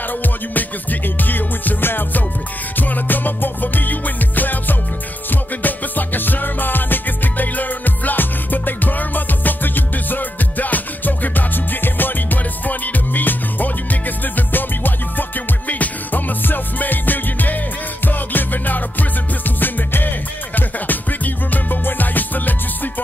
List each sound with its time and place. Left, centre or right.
0.2 s music: left